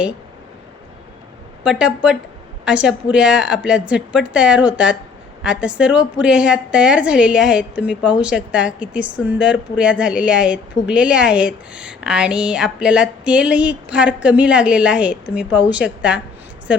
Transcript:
पटापट अशा पुऱ्या आपल्या झटपट तयार होतात. आता सर्व पुऱ्या ह्या तयार झालेल्या आहेत. तुम्ही पाहू शकता किती सुंदर पुऱ्या झालेल्या आहेत, फुगलेल्या आहेत आणि आपल्याला तेलही फार कमी लागलेलं आहे. तुम्ही पाहू शकता. सर्व.